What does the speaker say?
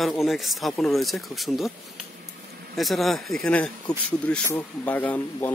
অনেক স্থাপনা রয়েছে, খুব সুন্দর। এছাড়া এখানে খুব সুদৃশ্য বাগান।